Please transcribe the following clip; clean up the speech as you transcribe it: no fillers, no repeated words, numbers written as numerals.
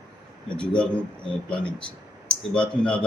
અને જુગારનું પ્લાનિંગ છે. એ બાતમીના આધારે.